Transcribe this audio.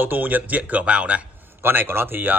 Auto nhận diện cửa vào này. Con này của nó thì.